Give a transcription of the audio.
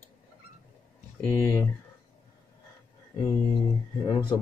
E. E eu não sou.